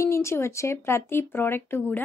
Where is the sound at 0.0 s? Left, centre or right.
Left.